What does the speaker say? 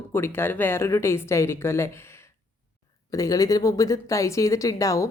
കുടിക്കാനും വേറൊരു ടേസ്റ്റ് ആയിരിക്കും അല്ലേ. അപ്പോൾ നിങ്ങളിതിന് മുമ്പ് ഇത് ട്രൈ ചെയ്തിട്ടുണ്ടാവും.